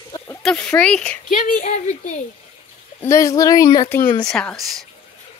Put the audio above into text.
What the freak? Give me everything. There's literally nothing in this house.